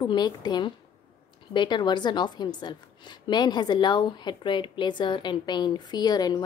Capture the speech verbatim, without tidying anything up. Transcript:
To make them better version of himself. Man has a love, hatred, pleasure and pain, fear and.